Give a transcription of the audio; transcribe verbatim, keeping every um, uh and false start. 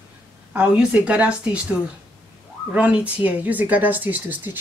I'll use a gather stitch to run it here. Use a gather stitch to stitch.